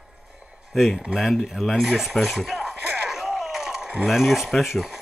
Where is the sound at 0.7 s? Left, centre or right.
Centre.